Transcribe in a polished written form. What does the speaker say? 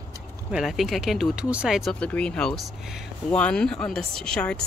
Well, I think I can do two sides of the greenhouse. One on the short